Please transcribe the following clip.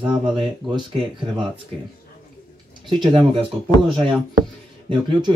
Zavale Gorske Hrvatske. Što se tiče demografskog položaja, ne uključujući